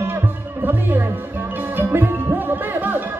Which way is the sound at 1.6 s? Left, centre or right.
Right.